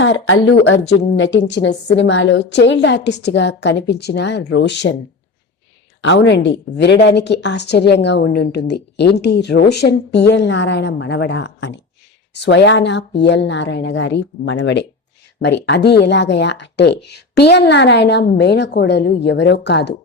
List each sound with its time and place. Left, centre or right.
0.0 s a woman's voice: left
6.0 s a woman's voice: left